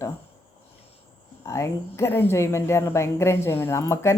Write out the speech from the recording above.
ഭയങ്കര എൻജോയ്മെന്റ് പറഞ്ഞാൽ ഭയങ്കര എൻജോയ്മെൻറ്റ്. നമുക്ക്.